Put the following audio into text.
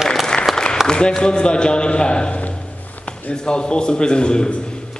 This next one's by Johnny Cash, and it's called Folsom Prison Blues.